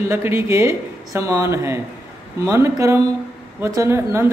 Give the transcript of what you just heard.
लकड़ी के समान है। मन कर्म वचन नंद।